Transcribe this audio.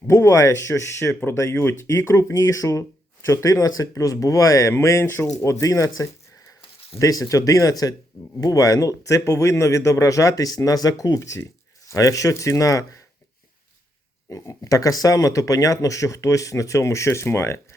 Буває, що ще продають і крупнішу 14, буває меншу 11, 10-11. Буває. Ну, це повинно відображатись на закупці. А якщо ціна така сама, то понятно, що хтось на цьому щось має.